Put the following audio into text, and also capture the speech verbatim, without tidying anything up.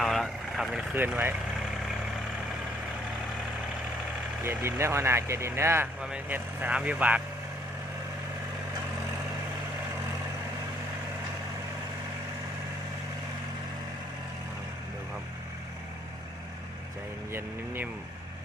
เอาละทำเป็นคืนไว้ เกียร์ดินเด้อหัวหน้าเกียร์ดินเด้อว่าเป็นเฮ็ดสนามวิบาก ดูครับ ใจเย็นๆนิ่มๆ